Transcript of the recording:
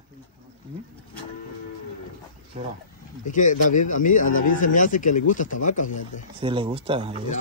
¿Será? Es que David, a David se me hace que le gusta esta vaca, fíjate. Sí, le gusta, le gusta.